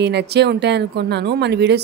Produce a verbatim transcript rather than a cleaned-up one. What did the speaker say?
నచ్చే ఉంటాయి అనుకుంటున్నాను. మన వీడియోస్.